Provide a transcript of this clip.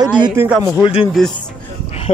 Why do you think I'm holding this?